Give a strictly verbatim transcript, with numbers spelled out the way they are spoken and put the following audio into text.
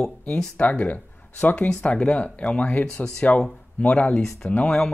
Instagram. Só que o Instagram é uma rede social moralista, não é uma